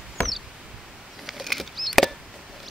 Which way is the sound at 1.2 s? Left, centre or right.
Centre.